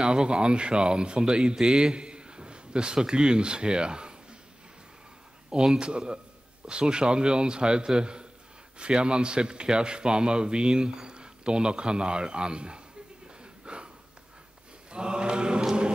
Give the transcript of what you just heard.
Einfach anschauen, von der Idee des Verglühens her. Und so schauen wir uns heute Fährmann Sepp Kerschbaumer, Wien, Donaukanal an. Hallo.